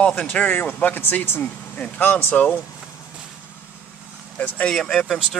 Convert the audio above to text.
Cloth interior with bucket seats and console. Has AM, FM stereo.